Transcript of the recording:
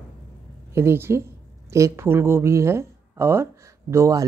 ये देखिए, एक फूल गोभी है और 2 आलू।